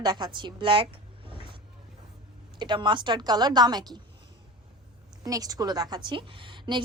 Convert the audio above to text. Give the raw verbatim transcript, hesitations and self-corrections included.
দেখাচ্ছি ব্ল্যাক, এটা mustard colour, দাম একই। নেক্সট গুলো দেখাচ্ছি। নেক্সট।